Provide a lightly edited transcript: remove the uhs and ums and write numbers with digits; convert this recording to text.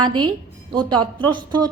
ও তত্রস্থ।